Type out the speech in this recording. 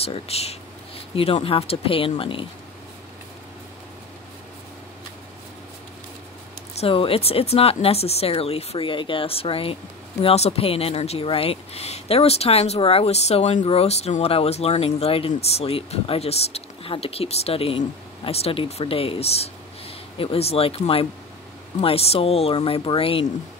Research. You don't have to pay in money. So it's not necessarily free, I guess, right? We also pay in energy, right? There was times where I was so engrossed in what I was learning that I didn't sleep. I just had to keep studying. I studied for days. It was like my soul or my brain.